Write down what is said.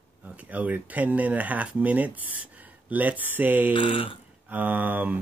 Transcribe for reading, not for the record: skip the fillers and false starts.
Okay, over 10 and a half minutes. Let's say.